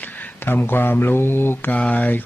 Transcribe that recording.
ทำความรู้กาย